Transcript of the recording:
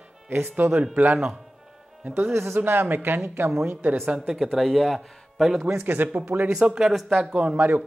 Es todo el plano. Entonces es una mecánica muy interesante que traía Pilotwings, que se popularizó, claro está, con Mario